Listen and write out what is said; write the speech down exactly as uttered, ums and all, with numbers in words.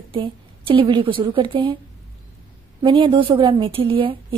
सकते हैं। चलिए वीडियो को शुरू करते हैं। मैंने यहाँ दो सौ ग्राम मेथी लिया है।